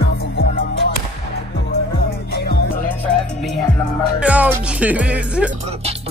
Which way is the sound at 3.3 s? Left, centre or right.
Centre.